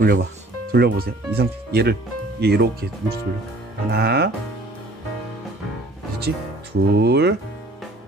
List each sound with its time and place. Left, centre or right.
0.0 s speech: right
6.1 s speech: right